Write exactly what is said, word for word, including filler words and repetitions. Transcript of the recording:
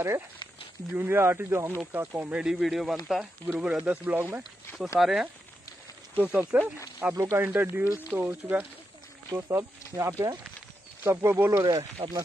अरे junior artist जो हम लोग का कॉमेडी वीडियो बनता है गुरु ब्रदर्स ब्लॉग में, तो सारे हैं। तो सबसे आप लोग का इंट्रोड्यूस तो हो चुका है, तो सब यहाँ पे हैं, सबको बोलो रे अपना।